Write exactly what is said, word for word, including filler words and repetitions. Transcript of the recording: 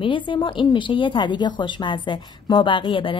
می‌ریزیم و این می‌شه یه ته‌دیگ خوشمزه. ما بقیه.